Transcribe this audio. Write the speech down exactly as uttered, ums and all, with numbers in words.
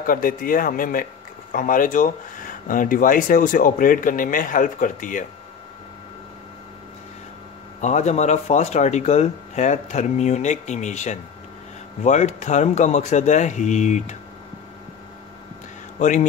कर देती है, हमें हमारे जो डिवाइस है उसे ऑपरेट करने में हेल्प करती है। आज हमारा फर्स्ट आर्टिकल है thermionic emission. Word therm का मकसद है हीट और।